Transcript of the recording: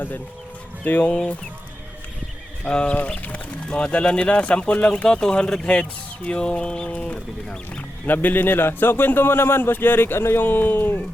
Natin. Ito yung mga dala nila. Sample lang to, 200 heads yung Nabili namin. Nabili nila. So kwento mo naman, Boss Jeric, ano yung